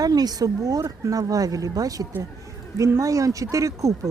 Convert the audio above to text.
Собор на Вавілі, бачите? Він має он чотири куполи.